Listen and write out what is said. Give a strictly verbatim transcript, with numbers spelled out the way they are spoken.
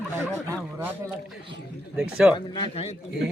দেখছো?